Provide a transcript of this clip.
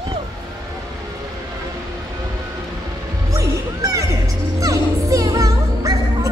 We made it! Thanks, Zero.